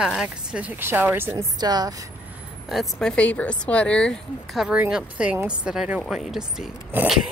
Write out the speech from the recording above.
To take showers and stuff. That's my favorite sweater, covering up things that I don't want you to see.